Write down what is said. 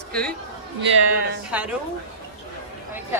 Scoop. Yeah. Paddle. Okay.